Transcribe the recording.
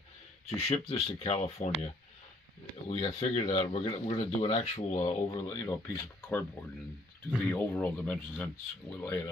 To ship this to California, we have figured out we're gonna do an actual over, you know, piece of cardboard and do the overall dimensions and we'll lay it